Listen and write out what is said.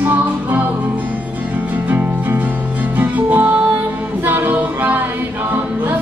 Small boat, one that'll ride on the